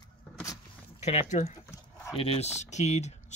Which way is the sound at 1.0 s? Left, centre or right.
Left.